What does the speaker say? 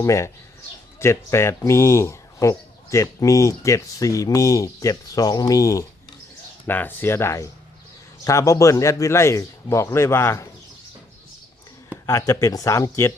แม่ 78 มี 67 มี 74 มี 72 มี น่าเสียดาย ถ้าบ่เบิ้ลแอดวิไลบอกเลยว่า อาจจะเป็น 37